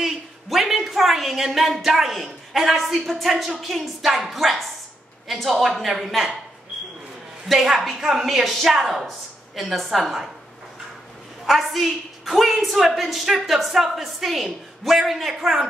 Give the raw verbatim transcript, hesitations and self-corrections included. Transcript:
Women crying and men dying, and I see potential kings digress into ordinary men. They have become mere shadows in the sunlight. I see queens who have been stripped of self-esteem wearing their crown.